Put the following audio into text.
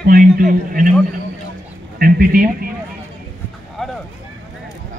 Point to MP team.